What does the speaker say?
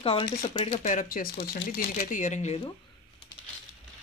కావాలంటే సపరేట్గా పేరప్ చేసుకోవచ్చండి. దీనికైతే ఇయరింగ్ లేదు.